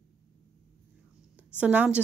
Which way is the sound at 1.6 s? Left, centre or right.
Right.